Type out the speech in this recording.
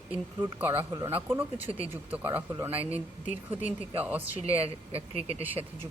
Include করা হলো না, কোনো কিছুতেই যুক্ত করা হলো না। ইনি দীর্ঘদিন থেকে অস্ট্রেলিয়ার ক্রিকেটের সাথে যুক্ত।